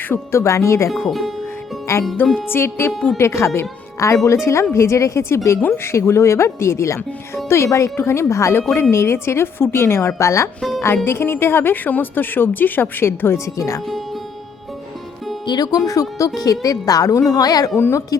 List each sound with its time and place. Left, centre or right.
0.1 s speech: left
0.9 s speech: centre
1.9 s speech: left
2.9 s speech: centre
3.2 s a woman's voice: left
15.4 s speech: left
17.7 s a woman's voice: left